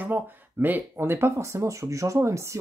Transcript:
Mais on n'est pas forcément sur du changement, même si